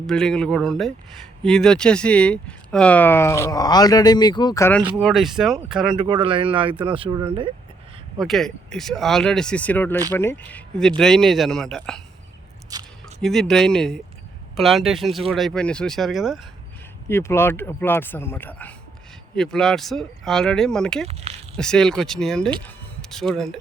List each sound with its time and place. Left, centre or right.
0.1 s speech: centre
4.9 s speech: centre
6.0 s speech: centre
8.2 s speech: centre
12.7 s squish: centre
13.2 s speech: centre
17.1 s speech: centre
21.1 s speech: right
21.5 s speech: centre